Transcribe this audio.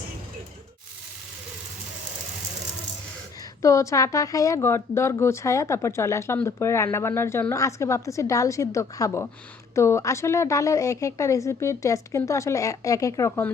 তো চাটা খাইয়া ঘর দর গোছাইয়া তারপর চলে আসলাম দুপুরে রান্নাবান্নার জন্য। আজকে ভাবতেছি ডাল সিদ্ধ খাবো। তো আসলে ডালের এক একটা রেসিপির টেস্ট কিন্তু আসলে এক এক রকম।